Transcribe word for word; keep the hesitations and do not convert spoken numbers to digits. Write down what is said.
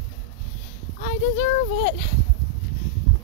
I deserve it.